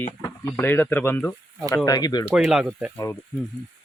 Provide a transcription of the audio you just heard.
ಈ ಬ್ಲೇಡ್ ಹತ್ರ ಬಂದು ಕಟ್ಟಾಗಿ ಬೀಳುತ್ತೆ. ಕೊಯ್ಲಾಗುತ್ತೆ. ಹೌದು. ಹ್ಮ್ ಹ್ಮ್.